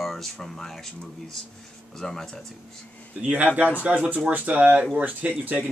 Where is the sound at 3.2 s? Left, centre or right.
Right.